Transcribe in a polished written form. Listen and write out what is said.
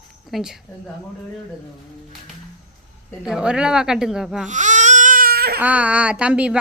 கொஞ்சம் ஓரளவா கட்டுங்கப்பா. ஆ ஆ தம்பி.